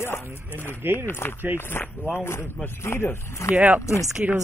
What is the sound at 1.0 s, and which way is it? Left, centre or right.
Speech, left.